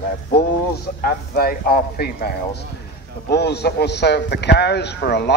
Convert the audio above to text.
They're bulls and they are females. The bulls that will serve the cows for a